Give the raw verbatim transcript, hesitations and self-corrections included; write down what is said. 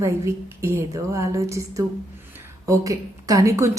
వైవిక్ ఏదో ఆలోచిస్తూ. ఓకే, కానీ కొంచెం.